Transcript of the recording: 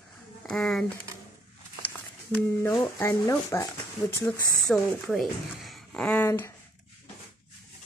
And a notebook, which looks so pretty. And